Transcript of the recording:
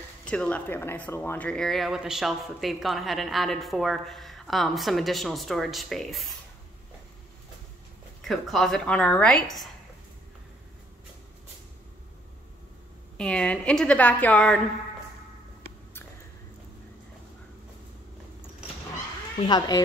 To the left, we have a nice little laundry area with a shelf that they've gone ahead and added for some additional storage space. Coat closet on our right. And into the backyard, we have a